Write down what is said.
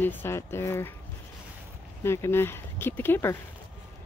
Is that they're not gonna keep the camper.